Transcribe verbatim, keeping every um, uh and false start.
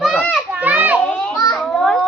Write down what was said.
बघा. एक, दोन.